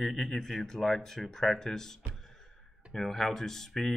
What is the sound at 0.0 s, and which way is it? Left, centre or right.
Speech, centre.